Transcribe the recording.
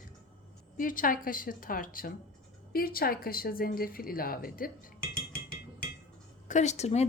1 çay kaşığı tarçın, 1 çay kaşığı zencefil ilave edip karıştırmaya